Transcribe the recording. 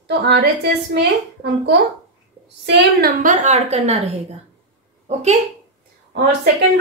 तो RHS में हमको same number add करना रहेगा। ओके, और सेकंड।